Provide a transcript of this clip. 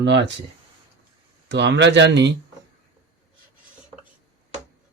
আছে। তো আমরা জানি।